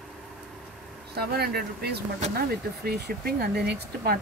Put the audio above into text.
700 rupees மட்டும்தான் with free shipping. அந்த next.